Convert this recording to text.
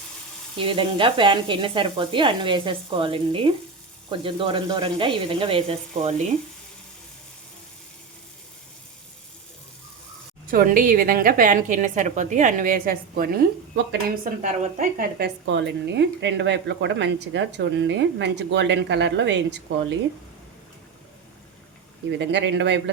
ఈ విధంగా ప్యాన్కి ఎన్ని సరిపోతాయి అన్ని వేసేసుకోవాలండి. కొంచెం దూరం దూరంగా ఈ విధంగా వేసేసుకోవాలి. చూడండి, ఈ విధంగా ప్యాన్కి ఎన్ని సరిపోతాయి అన్ని వేసేసుకొని ఒక్క నిమిషం తర్వాత కలిపేసుకోవాలండి. రెండు వైపులు కూడా మంచిగా చూడండి, మంచి గోల్డెన్ కలర్లో వేయించుకోవాలి. ఈ విధంగా రెండు వైపులు.